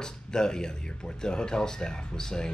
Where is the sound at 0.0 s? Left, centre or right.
Centre.